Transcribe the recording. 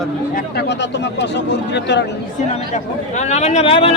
একটা কথা তোমার কষ্ট করে দিলে তোরা নিচে নামে দেখো।